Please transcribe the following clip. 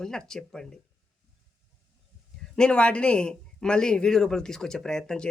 నాకు చెప్పండి. నేను వాటిని మళ్ళీ వీడియో రూపంలో తీసుకొచ్చే ప్రయత్నం.